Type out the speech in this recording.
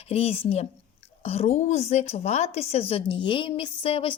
Різні грузи, суватися з однієї місцевості.